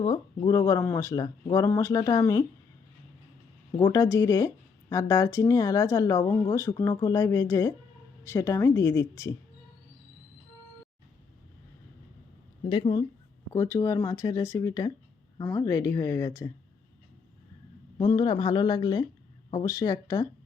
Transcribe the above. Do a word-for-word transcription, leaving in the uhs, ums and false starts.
গুঁড়ো গরম মশলা। গরম মশলাটা আমি গোটা জিরে আর দারচিনি, এলাচ আর লবঙ্গ শুকনো খোলায় ভেজে সেটা আমি দিয়ে দিচ্ছি। দেখুন, কচু আর মাছের রেসিপিটা আমার রেডি হয়ে গেছে। বন্ধুরা, ভালো লাগলে অবশ্যই একটা।